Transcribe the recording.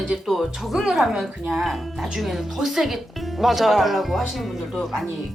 이제 또 적응을 하면 그냥 나중에는 더 세게 맞아요. 씹어달라고 하시는 분들도 많이.